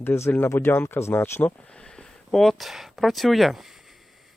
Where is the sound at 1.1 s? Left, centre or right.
Left.